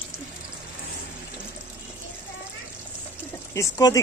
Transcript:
इसको।